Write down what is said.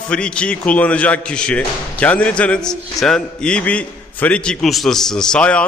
Free kick kullanacak kişi. Kendini tanıt. Sen iyi bir free kick ustasısın. Sağ ayağın.